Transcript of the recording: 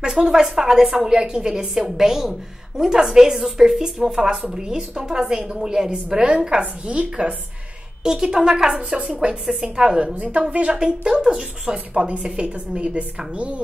Mas quando vai se falar dessa mulher que envelheceu bem, muitas vezes os perfis que vão falar sobre isso estão trazendo mulheres brancas, ricas, e que estão na casa dos seus 50 e 60 anos. Então, veja, tem tantas discussões que podem ser feitas no meio desse caminho.